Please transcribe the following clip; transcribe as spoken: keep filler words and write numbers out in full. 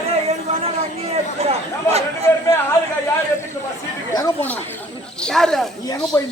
எனக்கு வேணா அங்கேயே இருக்கிறான். ஏம்பா, ரெண்டு பேருமே ஆளுக்கா யார் ஏத்துக்கணுமா சீட்டுக்கு? எங்க போனா? யாரு? நீ எங்க போய்?